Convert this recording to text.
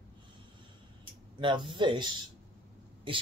Now this is